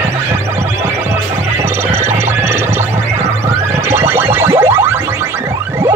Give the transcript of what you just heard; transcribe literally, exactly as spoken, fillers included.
Will be closing in thirty minutes.